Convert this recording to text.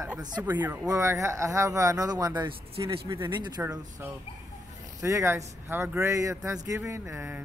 The superhero. Well, I have another one that is Teenage Mutant Ninja Turtles. So yeah, guys, have a great Thanksgiving and.